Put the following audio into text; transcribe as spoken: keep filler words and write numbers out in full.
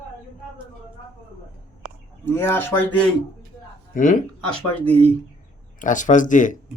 নিয়ে আশপাশ দিই। হুম, আশপাশ দিই। আশপাশ দিয়ে।